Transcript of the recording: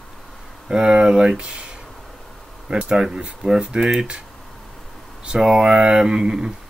Like, let's start with birth date. So.